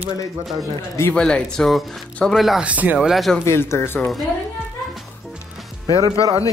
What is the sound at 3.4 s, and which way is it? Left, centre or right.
Speech, left.